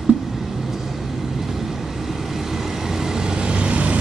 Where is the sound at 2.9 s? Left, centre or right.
Centre.